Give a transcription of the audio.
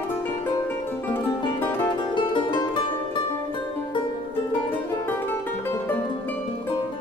(no speech)